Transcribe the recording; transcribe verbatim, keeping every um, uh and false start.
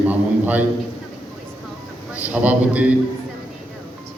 মামুন ভাই, সভাপতি।